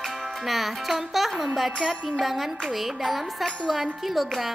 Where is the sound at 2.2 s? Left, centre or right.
Centre.